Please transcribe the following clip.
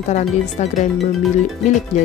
Hantaran di Instagram miliknya.